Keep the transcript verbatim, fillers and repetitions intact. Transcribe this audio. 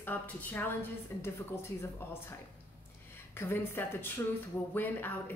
Up to challenges and difficulties of all type. Convinced that the truth will win out.